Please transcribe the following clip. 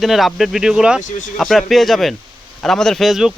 দিনের আপডেট ভিডিওগুলো আপনারা পেয়ে যাবেন। আর আমাদের ফেসবুক।